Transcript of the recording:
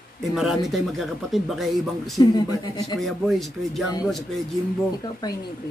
Eh marami tayong magkakapatid, baka ibang si Kuya Boy, si Kuya Django, si Kuya Jimbo. Ikaw pa ini.